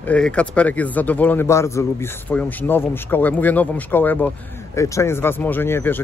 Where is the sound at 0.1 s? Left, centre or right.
Centre.